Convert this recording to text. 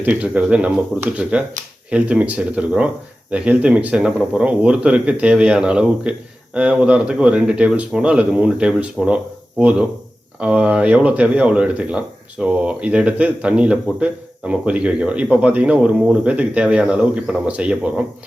எடுத்துக்கிட்டு இருக்கிறது நம்ம கொடுத்துட்ருக்க ஹெல்த் மிக்ஸ் எடுத்துருக்குறோம். இந்த ஹெல்த் மிக்ஸை என்ன பண்ண போகிறோம், ஒருத்தருக்கு தேவையான அளவுக்கு, உதாரணத்துக்கு ஒரு 2 டேபிள் ஸ்பூனோ அல்லது 3 டேபிள் ஸ்பூனோ போதும். எவ்வளோ தேவையோ அவ்வளோ எடுத்துக்கலாம். ஸோ இதை எடுத்து தண்ணியில் போட்டு நம்ம கொதிக்க வைக்க போகிறோம். இப்போ பார்த்தீங்கன்னா ஒரு 3 பேர்த்துக்கு தேவையான அளவுக்கு இப்போ நம்ம செய்ய போகிறோம்.